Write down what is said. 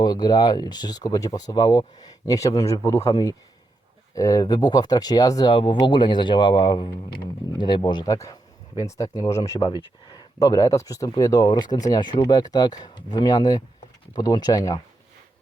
Gra, czy wszystko będzie pasowało. Nie chciałbym, żeby poducha mi wybuchła w trakcie jazdy albo w ogóle nie zadziałała, nie daj Boże, tak? Więc tak nie możemy się bawić. Dobra, ja teraz przystępuję do rozkręcenia śrubek, tak, wymiany i podłączenia.